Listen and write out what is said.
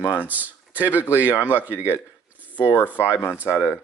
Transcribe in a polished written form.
Months. Typically, I'm lucky to get 4 or 5 months out of